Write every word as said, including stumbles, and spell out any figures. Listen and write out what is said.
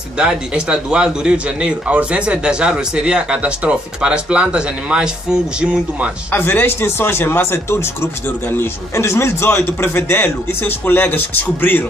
Estadual do Rio de Janeiro, a ausência das árvores seria catastrófica para as plantas, animais, fungos e muito mais. Haverá extinções em massa de todos os grupos de organismos. Em dois mil e dezoito, Prevedello e seus colegas descobriram